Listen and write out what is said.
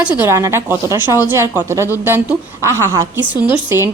আচ্ছা, তো রান্নাটা কতটা সহজে আর কতটা দুর্দান্ত। আহা হা, কি সুন্দর সেন্ট।